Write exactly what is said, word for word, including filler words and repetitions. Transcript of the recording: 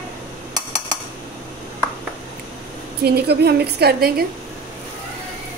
चीनी को भी हम मिक्स कर देंगे।